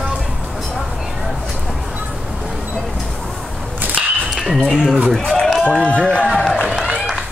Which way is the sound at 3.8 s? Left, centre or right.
Right.